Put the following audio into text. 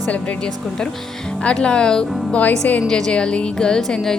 Celebrate చేసుకుంటారు. అట్లా బాయ్సే enjoy చేయాలి, గర్ల్స్ ఎంజాయ్.